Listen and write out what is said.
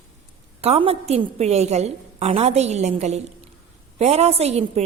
காமத்தின் பிழைகள் அனாதை இல்லங்களில், பேராசையின்.